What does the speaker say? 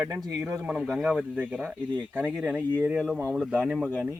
gardens ఈ రోజు మనం గంగావతి దగ్గర ఇది కనిగిరి అనే ఈ ఏరియాలో మామూలు దానిమ్మ కానీ